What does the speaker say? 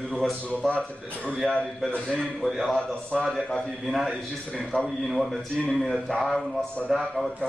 السلطات العليا للبلدين والإرادة الصادقة في بناء جسر قوي ومتين من التعاون والصداقة.